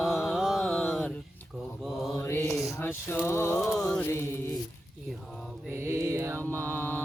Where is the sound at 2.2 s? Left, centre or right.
Left.